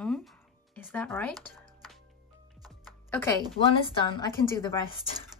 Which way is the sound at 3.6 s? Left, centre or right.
Centre.